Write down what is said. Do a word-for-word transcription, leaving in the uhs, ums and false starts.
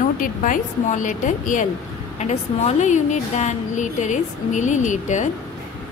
Noted by small letter L, and a smaller unit than liter is milliliter.